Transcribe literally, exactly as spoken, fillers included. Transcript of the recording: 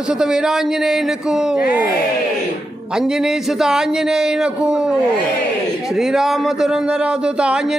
సుత వీరాంజనేయునకు, అంజనీ సుత ఆంజనేయునకు, శ్రీరామ దురంధరాదుత ఆంజనేయ.